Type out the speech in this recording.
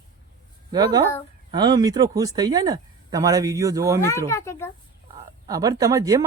Go go. હા, મિત્રો ખુશ થઈ જાય ને તમારા વિડીયો જોવા મિત્રો. આભાર તમારે જે.